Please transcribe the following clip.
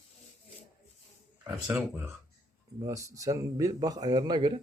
Hepsini mi koyak? Sen bir bak ayarına göre.